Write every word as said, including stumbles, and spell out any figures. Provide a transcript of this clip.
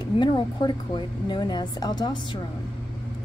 Mineral corticoid known as aldosterone.